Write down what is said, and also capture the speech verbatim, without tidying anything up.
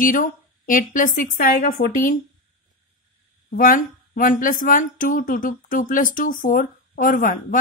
Zero, eight plus six आएगा fourteen, one, one plus one two, two two two plus two four और one.